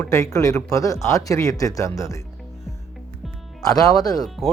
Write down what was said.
கோட்டைக்குள் இருப்பது ஆச்சரியத்தை தந்தது. அதாவது.